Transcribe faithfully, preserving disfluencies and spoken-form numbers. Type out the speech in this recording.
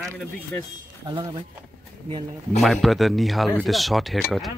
My brother Nihal with the short haircut.